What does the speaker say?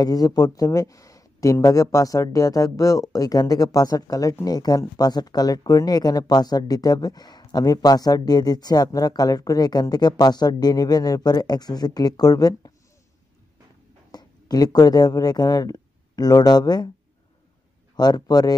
দিয়েছি। প্রথমে তিন ভাগে পাসওয়ার্ড দেওয়া থাকবে, ওইখান থেকে পাসওয়ার্ড কালেক্ট নিয়ে এখান পাসওয়ার্ড কালেক্ট করে নিয়ে এখানে পাসওয়ার্ড দিতে হবে। আমি পাসওয়ার্ড দিয়ে দিচ্ছি, আপনারা কালেক্ট করে এখান থেকে পাসওয়ার্ড দিয়ে নেবেন। এরপরে অ্যাক্সেসে ক্লিক করবেন। ক্লিক করে দেওয়ার পরে এখানে লোড হবে। হওয়ার পরে।